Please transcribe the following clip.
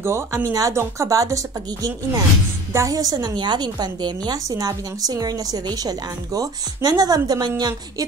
Aminadong kabado sa pagiging ina. Dahil sa nangyaring pandemya, sinabi ng singer na si Rachelle Ann Go na naramdaman niyang